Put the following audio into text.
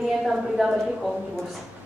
Tam pridáme tie comtours.